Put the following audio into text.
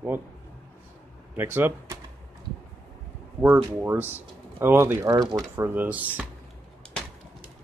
What? Next up, Word Wars. I love the artwork for this.